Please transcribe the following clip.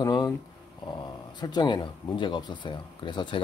설정에는 문제가 없었어요. 그래서 제가